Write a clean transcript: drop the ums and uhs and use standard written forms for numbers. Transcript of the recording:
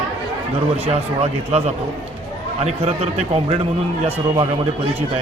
दरवर्षी हा सोहळा घेतला जातो आणि खरं तर ते कॉम्रेड म्हणून या सर्व भागामध्ये परिचित आहेत.